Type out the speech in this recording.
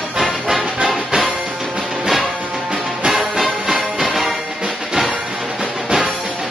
(no speech)